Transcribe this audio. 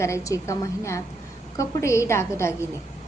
करायची एका महिन्यात कपडे दागदागिने.